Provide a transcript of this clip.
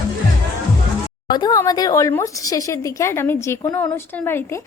খাওয়া আমাদের অলমোস্ট শেষের দিকে। আর আমি যে কোনো অনুষ্ঠান বাড়িতে